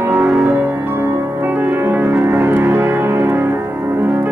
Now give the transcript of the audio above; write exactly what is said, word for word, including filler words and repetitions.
(no speech)